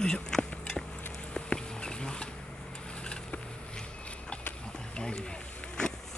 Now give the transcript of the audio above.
いしょ。大丈夫。